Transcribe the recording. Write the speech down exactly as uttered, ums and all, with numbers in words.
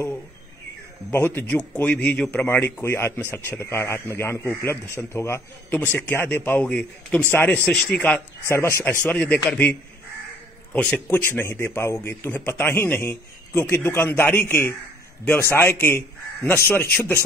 बहुत जुग कोई भी जो प्रमाणिक, कोई आत्म साक्षात्कार, आत्मज्ञान को उपलब्ध संत होगा, तुम उसे क्या दे पाओगे? तुम सारे सृष्टि का सर्वस्व ऐश्वर्य देकर भी उसे कुछ नहीं दे पाओगे। तुम्हें पता ही नहीं, क्योंकि दुकानदारी के, व्यवसाय के नश्वर क्षुद्र।